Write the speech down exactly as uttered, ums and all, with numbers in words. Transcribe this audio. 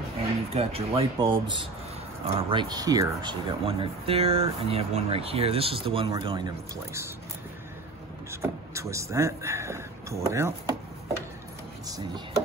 And you've got your light bulbs uh, right here. So you got one right there, and you have one right here. This is the one we're going to replace. I'm just gonna twist that, pull it out. Let's see.